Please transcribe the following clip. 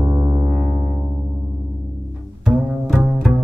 (no speech)